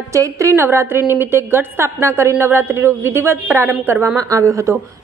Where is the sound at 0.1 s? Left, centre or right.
Right.